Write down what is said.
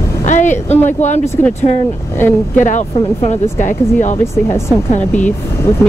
I'm like, well, I'm just going to turn and get out from in front of this guy because he obviously has some kind of beef with me.